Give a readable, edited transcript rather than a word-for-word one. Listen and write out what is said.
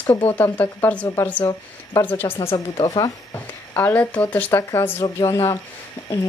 Było tam tak bardzo, bardzo, bardzo ciasna zabudowa, ale to też taka zrobiona.